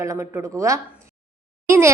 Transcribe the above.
വെള്ളം ഇട്ട് കൊടുക്കുക. ഇനി.